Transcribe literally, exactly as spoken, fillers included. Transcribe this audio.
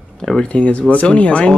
Everything is working Sony has fine.